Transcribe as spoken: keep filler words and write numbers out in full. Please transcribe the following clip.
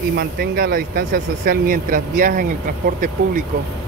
Y mantenga la distancia social mientras viaja en el transporte público.